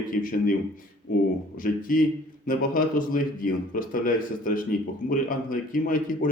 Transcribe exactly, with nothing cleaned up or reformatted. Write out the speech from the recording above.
Які вчинив у житті небагато злих діл, проставляються страшні похмурі ангели, які мають їх.